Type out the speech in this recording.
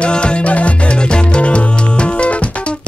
Iboya kelo jakana.